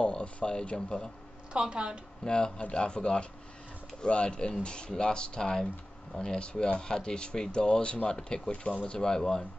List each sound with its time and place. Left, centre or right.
0.0 s speech: left
1.5 s a woman's voice: right
2.2 s speech: left